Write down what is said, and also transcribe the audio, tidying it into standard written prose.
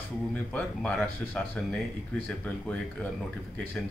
पार्श्वभूमि पर महाराष्ट्र शासन ने 21 अप्रैल को एक नोटिफिकेशन।